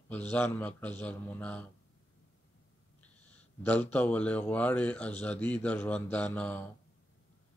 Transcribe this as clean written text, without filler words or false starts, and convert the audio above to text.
خپل ځان مه کړه ظلمونه. دلته ولې غواړې ازادي د ژوندانه؟